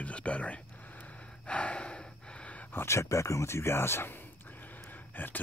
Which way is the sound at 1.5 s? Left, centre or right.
Left.